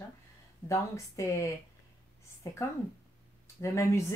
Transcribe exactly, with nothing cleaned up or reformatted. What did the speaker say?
Donc, c'était, c'était comme de m'amuser.